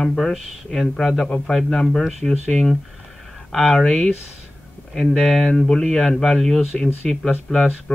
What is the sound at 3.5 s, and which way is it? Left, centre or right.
Speech, centre.